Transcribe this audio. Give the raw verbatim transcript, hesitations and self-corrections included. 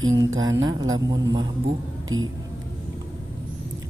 In kana lamun mah bukti.